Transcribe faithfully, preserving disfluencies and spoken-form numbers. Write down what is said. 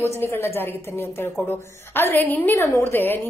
ಯೋಜನೆಗಳನ್ನ ಜಾರಿಗೆ ತನ್ನಿ ಅಂತ ಹೇಳ್ಕೊಂಡು. ಆದ್ರೆ ನಿನ್ನೆ ನಾನು ನೋಡಿದೆ.